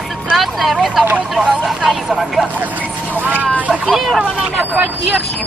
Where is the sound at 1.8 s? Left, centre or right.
Centre.